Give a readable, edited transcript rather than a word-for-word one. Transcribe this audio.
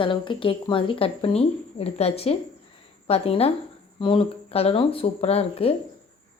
அளவுக்கு கேக் மாதிரி கட் பண்ணி எடுத்தாச்சு. பார்த்திங்கன்னா 3 கலரும் சூப்பராக இருக்குது.